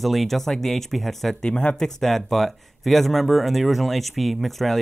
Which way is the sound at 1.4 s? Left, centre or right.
Left.